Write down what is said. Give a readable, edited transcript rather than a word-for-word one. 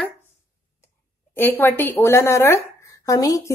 एक वाटी ओला नारळ हा मी.